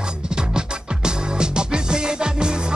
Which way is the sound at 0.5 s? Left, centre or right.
Centre.